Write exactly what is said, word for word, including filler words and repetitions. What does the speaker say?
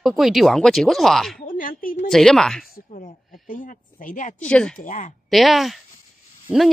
我过一万块这个子话，这的嘛。等一下，这的，这样。对啊，那。